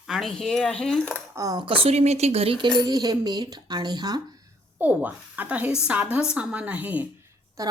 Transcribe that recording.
आणि हे आहे कसुरी मेथी घरी केलेली, हे मीठ आणि हा ओवा. आता हे साधं सामान आहे. तर.